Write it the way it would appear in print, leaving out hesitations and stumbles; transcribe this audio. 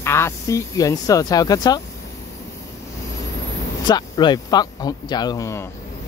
RC 原色柴油客车，在瑞芳红加入。